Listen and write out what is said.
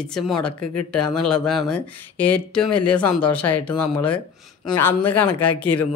മുടക്ക് കിട്ടുക എന്നുള്ളതാണ് ഏറ്റവും വലിയ സന്തോഷമായിട്ട് നമ്മൾ അന്ന് കണക്കാക്കിയിരുന്നത്.